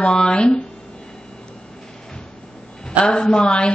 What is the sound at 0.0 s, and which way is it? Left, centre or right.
Speech, left.